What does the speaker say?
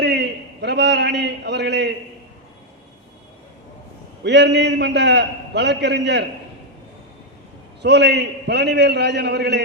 பிரபாராணி அவர்களே, உயர்நீதிமன்ற வழக்கறிஞர் சோலை பழனிவேல் ராஜன் அவர்களே.